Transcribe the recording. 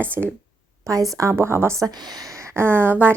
Əsl payız ab-havası var.